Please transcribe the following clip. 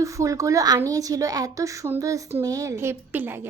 ফুলগুলো আনিয়েছিল, এত সুন্দর স্মেল, হেব্বি লাগে।